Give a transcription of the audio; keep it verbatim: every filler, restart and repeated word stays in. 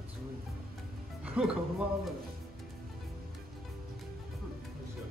強いな。なんかうまい。うん。